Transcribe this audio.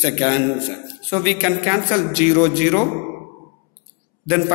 Seconds. So we can cancel 0 0, then.